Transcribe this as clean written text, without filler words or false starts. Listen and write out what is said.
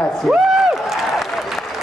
Grazie.